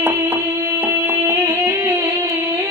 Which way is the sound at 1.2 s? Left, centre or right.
Right.